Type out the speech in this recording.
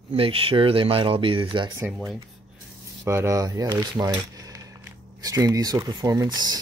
Make sure they might all be the exact same length. But yeah, there's my Xtreme Diesel Performance.